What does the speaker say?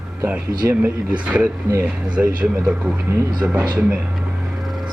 Tak, idziemy i dyskretnie zajrzymy do kuchni i zobaczymy,